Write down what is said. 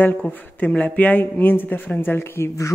Frędzelków, tym lepiej. Między te frędzelki wrzucam.